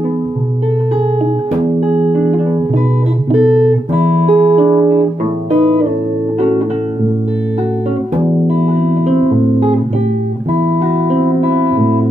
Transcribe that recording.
(no speech)